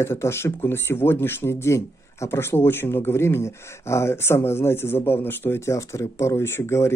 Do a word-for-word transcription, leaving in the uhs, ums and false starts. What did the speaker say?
Эту ошибку на сегодняшний день. А прошло очень много времени. А самое, знаете, забавное, что эти авторы порой еще говорили,